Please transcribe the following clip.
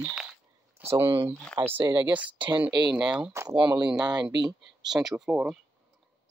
Zone, I said, I guess 10A now, formerly 9B, Central Florida.